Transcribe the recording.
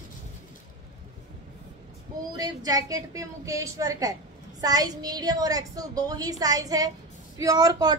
पूरे जैकेट पे मुकेश वर्क है। साइज मीडियम और एक्सल दो ही साइज है। Pure cotton.